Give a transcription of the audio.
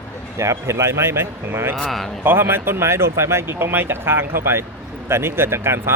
เนี่ยครับเห็นลายไหม้ไหมของไม้ เพราะถ้าไม้ต้นไม้โดนไฟไหม้จริงต้องไหม้จากข้างเข้าไป แต่นี่เกิดจากการฟ้า